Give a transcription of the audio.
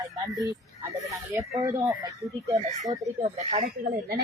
நன்றி ஆண்டவரே. நாங்கள் எப்பொழுதும் உம்மை துதிக்க, உம்மை ஸ்தோத்திரிக்க, உம்முடைய கணக்குகளை நினை.